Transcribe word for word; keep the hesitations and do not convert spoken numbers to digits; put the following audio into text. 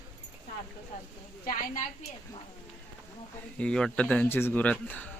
सारखं सारखं चाय नाही पियत. ही वाटतं त्यांचीच गुरात.